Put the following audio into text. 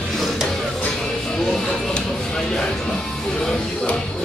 Стоп, стоп, стоп, стоп, стоять. Делаем не так.